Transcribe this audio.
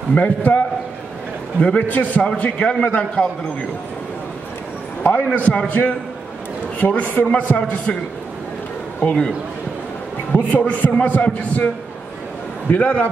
Mefta nöbetçi savcı gelmeden kaldırılıyor. Aynı savcı soruşturma savcısı oluyor. Bu soruşturma savcısı birer